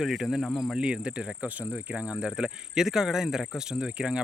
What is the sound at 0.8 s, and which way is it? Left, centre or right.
Speech, right.